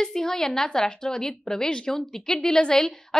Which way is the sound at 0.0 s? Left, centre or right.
Centre.